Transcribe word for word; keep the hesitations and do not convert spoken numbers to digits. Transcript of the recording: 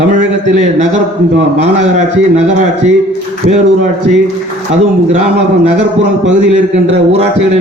தமிழகத்திலே நகர் மாநகராட்சி, நகராட்சி, பேரூராட்சி, அதுவும் கிராம நகர்ப்புற பகுதியில் இருக்கின்ற ஊராட்சிகளில்.